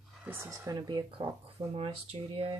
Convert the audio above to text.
This is going to be a clock for my studio.